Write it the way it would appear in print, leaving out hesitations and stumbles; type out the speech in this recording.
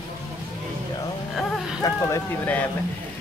Kako leti vreme.